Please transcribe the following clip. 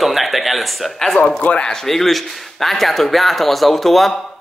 Nektek először. Ez a garázs végül is. Látjátok, beálltam az autóval.